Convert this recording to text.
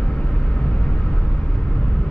(no speech)